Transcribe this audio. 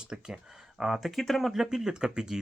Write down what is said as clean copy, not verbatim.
Таки. А такий тример для підлітка підійде.